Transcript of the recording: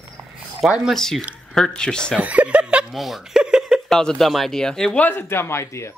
Why must you hurt yourself even more? That was a dumb idea. It was a dumb idea.